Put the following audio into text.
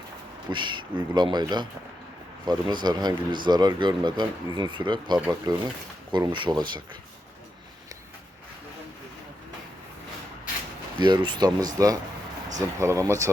Bu uygulamayla farımız herhangi bir zarar görmeden uzun süre parlaklığını korumuş olacak. Diğer ustamız da zımparalama.